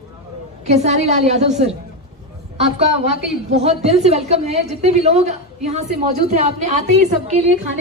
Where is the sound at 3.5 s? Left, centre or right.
Centre.